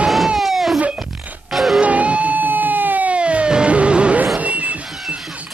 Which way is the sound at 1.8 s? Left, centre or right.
Right.